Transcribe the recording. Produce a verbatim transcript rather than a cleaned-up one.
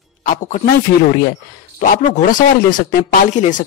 आपको कठिनाई फील हो रही है, तो आप लोग घोड़ा सवारी ले सकते हैं, पालकी ले सकते हैं।